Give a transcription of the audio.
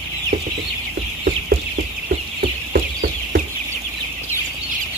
(no speech)